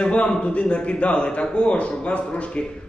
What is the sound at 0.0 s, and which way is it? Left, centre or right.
A man's voice, left.